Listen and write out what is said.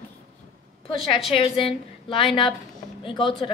Push our chairs in, line up, and go to the